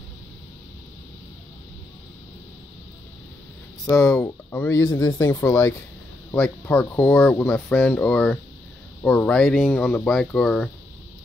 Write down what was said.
So I'm gonna be using this thing for like parkour with my friend, or riding on the bike, or